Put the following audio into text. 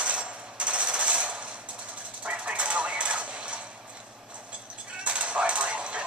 We've taken the lead. Spy plane.